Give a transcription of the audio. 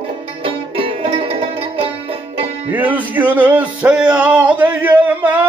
100 gün o'tsa yoqda.